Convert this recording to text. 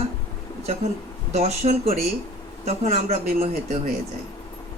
যখন দর্শন করি তখন আমরা বিমোহিত হয়ে যাই।